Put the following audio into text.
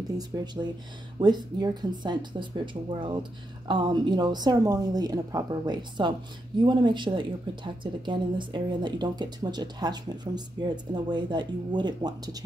Things spiritually with your consent to the spiritual world, you know, ceremonially in a proper way. So you want to make sure that you're protected again in this area and that you don't get too much attachment from spirits in a way that you wouldn't want to